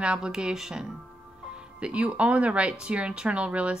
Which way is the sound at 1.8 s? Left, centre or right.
Right.